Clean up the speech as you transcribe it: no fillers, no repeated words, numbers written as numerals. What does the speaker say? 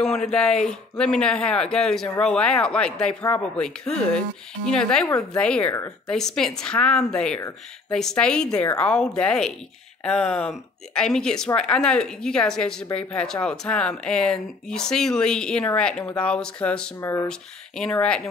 Doing today? Let me know how it goes, and roll out like they probably could. You know, they were there. They spent time there. They stayed there all day. Amy gets right. I know you guys go to the berry patch all the time, and you see Lee interacting with all his customers, interacting.